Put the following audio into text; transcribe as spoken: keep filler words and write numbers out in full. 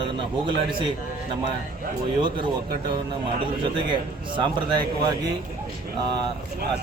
ಅದನ್ನು ಹೋಗಲಾಡಿಸಿ ನಮ್ಮ ಯುವಕರು ಒಗ್ಗಟ್ಟನ್ನು ಮಾಡೋದ್ರ ಜೊತೆಗೆ ಸಾಂಪ್ರದಾಯಿಕವಾಗಿ ಆ,.